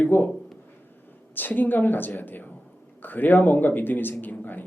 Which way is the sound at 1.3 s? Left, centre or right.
Left.